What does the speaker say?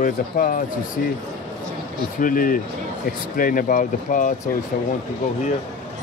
The parts, you see, it's really explain about the parts. So if I want to go here.